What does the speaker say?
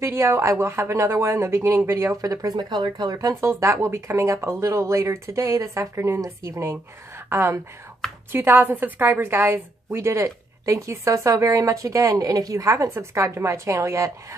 Video. I will have another one, the beginning video for the Prismacolor color pencils. That will be coming up a little later today, this afternoon, this evening. 2,000 subscribers, guys. We did it. Thank you so, so very much again. And if you haven't subscribed to my channel yet,